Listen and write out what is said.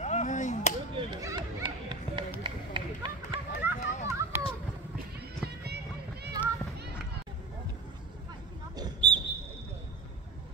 Nein.